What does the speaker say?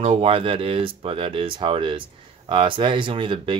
Know why that is, but that is how it is. So that is going to be the big